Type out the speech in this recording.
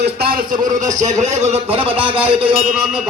విస్తారస్య పూర్వతస్య ఘృతపతాకాయుత యోజనోన్నత.